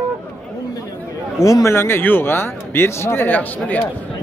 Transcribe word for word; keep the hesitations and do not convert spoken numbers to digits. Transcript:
o'n millionga yo'q, ha? Berish kerak, yaxshi pul.